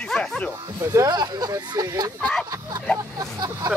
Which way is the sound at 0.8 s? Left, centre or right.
Right.